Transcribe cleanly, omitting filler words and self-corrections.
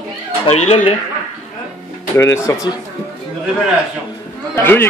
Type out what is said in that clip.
Ah, il est là, le lait. Le lait sorti. C'est une révélation. Joe, il est